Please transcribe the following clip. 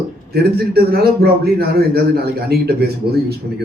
தெரிஞ்சுக்கிட்டதுனால probably நானும் எங்காவது நாளைக்கு அனிகிட்ட பேசும்போது யூஸ் பண்ணிக்கிறேன்.